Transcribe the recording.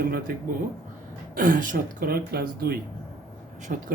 আমরা দেখব শতকরা ক্লাস 2। শতকরা।